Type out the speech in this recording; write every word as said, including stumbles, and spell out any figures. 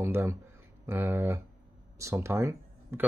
on them uh, some time, because